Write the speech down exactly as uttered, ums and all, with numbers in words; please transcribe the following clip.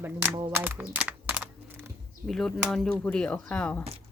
บัดนี้บ่ไหวพุ่น มีรถนอนอยู่ผู้เดียวข้าว